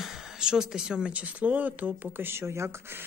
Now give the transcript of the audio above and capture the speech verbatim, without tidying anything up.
шосте-сьоме число, то поки що як.